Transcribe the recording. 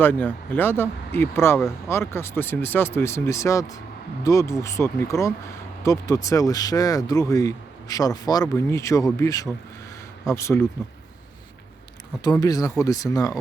Задня ляда і права арка 170, 180 до 200 мікрон. Тобто це лише другий шар фарби, нічого більшого абсолютно. Автомобіль знаходиться на